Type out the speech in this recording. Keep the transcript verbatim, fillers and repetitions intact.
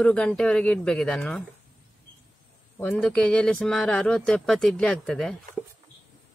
ಮೂರು ಗಂಟೆವರೆಗೆ ಇಡಬೇಕು ಇದನ್ನು. ಒಂದು ಕೆ ಜಿಯಲ್ಲಿ ಸುಮಾರು ಅರವತ್ತು ಎಪ್ಪತ್ತು ಇಡ್ಲಿ ಆಗ್ತದೆ.